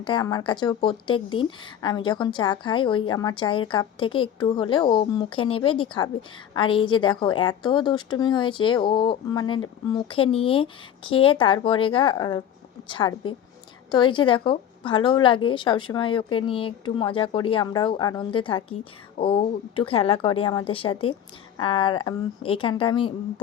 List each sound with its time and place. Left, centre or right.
0.0 s speech: centre